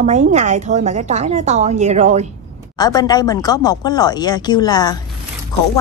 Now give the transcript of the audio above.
Mấy ngày thôi mà cái trái nó to vậy rồi. Ở bên đây mình có một cái loại kêu là khổ qua.